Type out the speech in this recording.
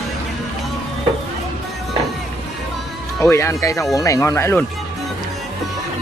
Ôi, ăn cay xong uống này ngon vãi luôn.